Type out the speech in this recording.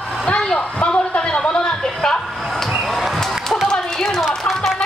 何を守るためのものなんですか。言葉で言うのは簡単だ。